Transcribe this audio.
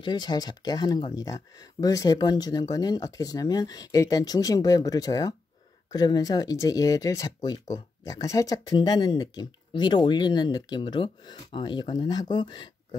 잘 잡게 하는 겁니다. 물 3번 주는 거는 어떻게 주냐면 일단 중심부에 물을 줘요. 그러면서 이제 얘를 잡고 있고 약간 살짝 든다는 느낌, 위로 올리는 느낌으로 이거는 하고.